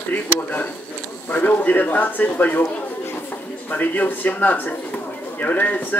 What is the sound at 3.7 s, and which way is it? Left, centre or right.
Speech, left.